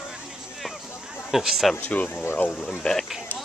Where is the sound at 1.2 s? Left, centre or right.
Centre.